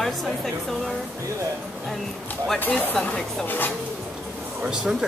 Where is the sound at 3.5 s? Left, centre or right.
Left.